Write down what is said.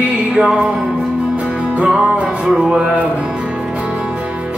Gone, gone for a while.